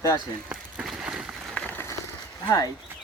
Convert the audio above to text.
আসেন ভাই।